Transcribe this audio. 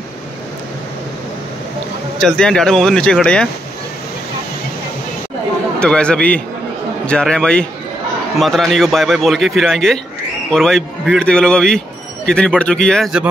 चलते हैं, डैडा मोमोज नीचे खड़े हैं। तो गाइस अभी जा रहे हैं भाई माता रानी को बाय बाय बोल के फिर आएंगे। और भाई भीड़ देख लो अभी कितनी बढ़ चुकी है। जब।